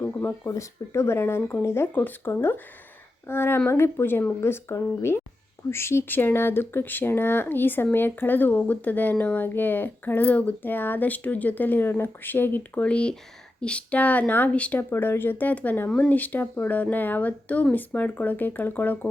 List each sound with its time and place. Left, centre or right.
0.0 s a sound: left
0.4 s speech: left
1.9 s speech: left
4.4 s speech: left
12.8 s speech: centre
14.8 s speech: left